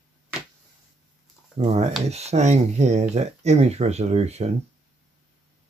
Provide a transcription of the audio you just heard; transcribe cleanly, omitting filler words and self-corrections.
Right, it's saying here that image resolution.